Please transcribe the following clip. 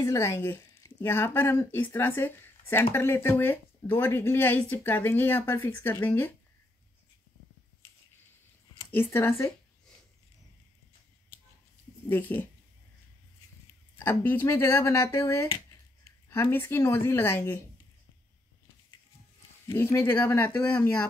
लगाएंगे। यहाँ पर हम इस तरह से सेंटर लेते हुए दो रिगली आईज चिपका देंगे, यहाँ पर फिक्स कर देंगे इस तरह से। देखिए अब बीच में जगह बनाते हुए हम इसकी नोजी लगाएंगे। बीच में जगह बनाते हुए हम यहाँ